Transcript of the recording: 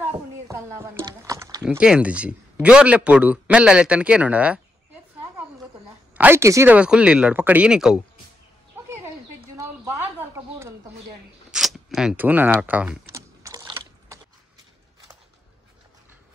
ಕೇಂದಿಜಿ ಜೋರ್ ಲೆಪ್ಪೋಡು ಮೆಲ್ಲ ಲೆತ್ತನ ಕೇನೋಡ ಆಯ್ಕೆ ಸೀದಾ ಬಸ್ ಕುಲ್ಲಿ ಇಲ್ಲ ಪಕ್ಕಡಿ ಏನೇ ಕವು ತೂನ ನರ್ಕ.